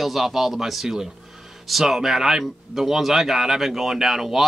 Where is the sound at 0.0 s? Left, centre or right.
Centre.